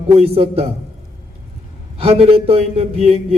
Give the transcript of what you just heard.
있었다. 하늘에 떠 있는 비행기.